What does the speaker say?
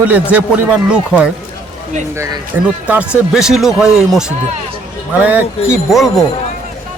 হলে যে পরিমাণ লোক হয়, এনু তার চেয়ে বেশি লোক হয় এই মসজিদে। মানে কি বলবো।